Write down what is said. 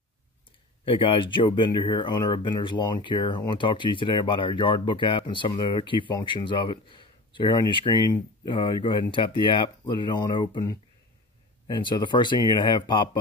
Hey guys, Joe Bender here, owner of Bender's Lawn Care. I want to talk to you today about our Yardbook app and some of the key functions of it. So here on your screen, you go ahead and tap the app, let it on open. And so the first thing you're going to have pop